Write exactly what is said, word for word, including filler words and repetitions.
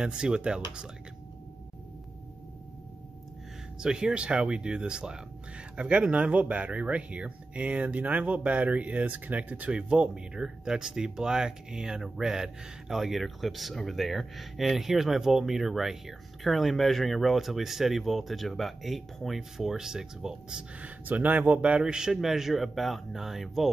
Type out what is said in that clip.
And see what that looks like. So here's how we do this lab. I've got a nine volt battery right here, and the nine volt battery is connected to a voltmeter. That's the black and red alligator clips over there. And here's my voltmeter right here. Currently measuring a relatively steady voltage of about eight point four six volts. So a nine volt battery should measure about nine volts.